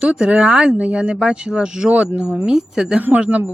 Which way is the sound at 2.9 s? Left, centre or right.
Right.